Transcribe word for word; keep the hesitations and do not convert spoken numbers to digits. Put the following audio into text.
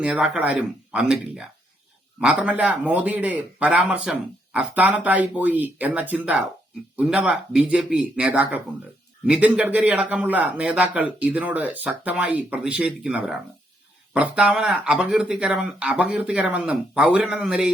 നേതാക്കളാരും വന്നിട്ടില്ല. മാത്രമല്ല, മോദിയുടെ പരാമർശം അസ്ഥാനത്തായി പോയി എന്ന ചിന്ത ഉന്നത B J P നേതാക്കൾക്കുണ്ട്. Nitin Gadkari അടക്കമുള്ള നേതാക്കൾ ഇതിനോട് ശക്തമായി പ്രതിഷേധിക്കുന്നവരാണ്. പ്രസ്താവന അപകീർത്തികരമ അപകീർത്തികരമെന്നും പൌരനെന്ന നിലയിൽ.